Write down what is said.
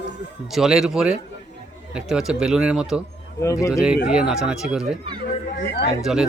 জলের উপরে দেখতে পাচ্ছ বেলুনের মতো ভিতরে গিয়ে নাচানাচি করবে এক জলের।